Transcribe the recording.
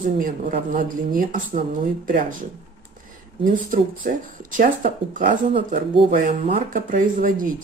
Замену равна длине основной пряжи. В инструкциях часто указана торговая марка производителя.